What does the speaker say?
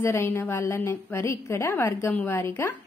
హాజరైన వాళ్ళని వారు ఇక్కడ వర్గం వారిగా.